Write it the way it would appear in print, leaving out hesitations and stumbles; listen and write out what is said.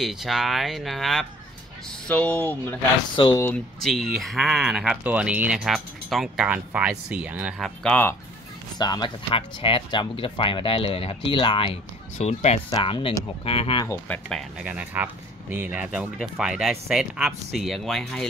ใช้นะครับ Zoom นะครับ Zoom G5 นะครับตัวนี้นะครับต้องการไฟล์เสียงนะครับ ก็ สามารถจะทักแชทจามุกิไฟมาได้เลยนะครับ ที่ Line 0831655688 แล้วกันนะครับ นี่แหละจามุกิไฟได้set up เสียงไว้ให้